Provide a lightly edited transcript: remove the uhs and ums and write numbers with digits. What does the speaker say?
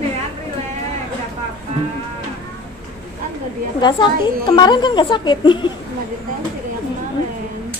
Nggak sakit. Kemarin kan nggak sakit. Cuma ditensi kayak kemarin.